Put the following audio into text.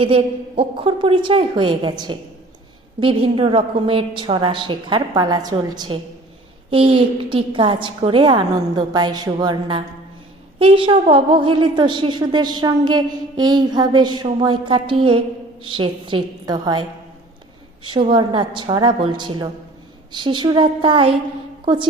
এদের অক্ষর পরিচয় হয়ে গেছে। বিভিন্ন রকমের ছড়া শেখার পালা চলছে। এই একটি কাজ করে আনন্দ পায় সুবর্ণা। এইসব অবহেলিত শিশুদের সঙ্গে এইভাবে সময় কাটিয়ে সে তৃপ্ত হয়। সুবর্ণা ছড়া বলছিল, শিশুরা তাই কচি।